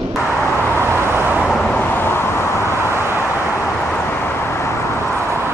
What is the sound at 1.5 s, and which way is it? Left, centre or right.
Vehicle, centre.